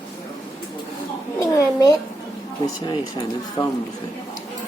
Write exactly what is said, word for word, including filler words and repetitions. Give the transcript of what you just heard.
นี่ไงเม็ด ไม่ใช่ค่ะนั่นส้มค่ะ